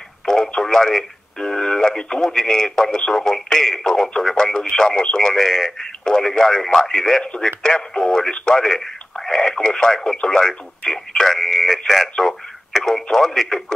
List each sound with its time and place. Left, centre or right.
0.2 s radio: centre
0.7 s speech: centre
11.3 s speech: centre